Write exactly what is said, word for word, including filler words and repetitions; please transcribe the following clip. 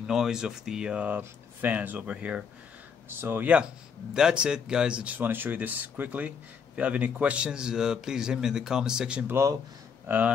Noise of the uh, fans over here. So yeah, that's it, guys. I just want to show you this quickly. If you have any questions, uh, please hit me in the comment section below. Uh,